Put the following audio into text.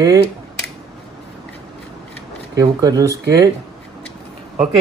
Okey, buka dulu sikit. Okey.